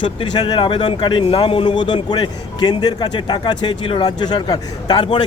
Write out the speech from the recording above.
36,000 আবেদনকারীর নাম অনুমোদন করে কেন্দ্রের কাছে টাকা চেয়েছিল রাজ্য সরকার। তারপরে।